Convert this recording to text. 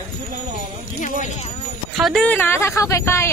เขาดื้อนะ ถ้าเข้าไปใกล้